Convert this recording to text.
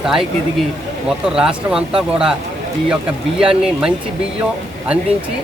స్థాయికి ఎదిగి మొత్తం రాష్ట్రం అంతా కూడా ఈ యొక్క బియ్యాన్ని, మంచి బియ్యం అందించి.